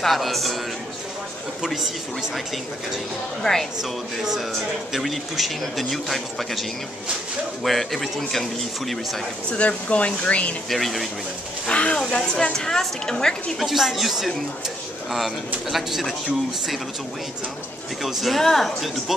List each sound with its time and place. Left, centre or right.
0.0 s speech: centre
3.4 s speech: centre
4.9 s speech: centre
7.6 s speech: centre
9.5 s speech: left
10.7 s speech: centre
11.6 s speech: left
13.6 s speech: centre
18.0 s speech: centre